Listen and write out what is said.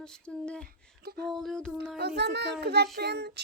Üstünde boğuluyordum neredeyse O zaman kardeşim. Kulaklarını.